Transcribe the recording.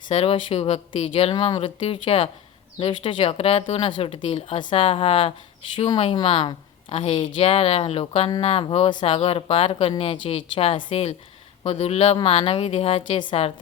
सर्व शिवभक्ती जन्म मृत्यूच्या दुष्टचक्रातून सुटतील असा हा शिवमहिमा आहे. ज्या लोकांना भवसागर पार करण्याची इच्छा असेल व दुर्लभ मानवी देहाचे सार्थक.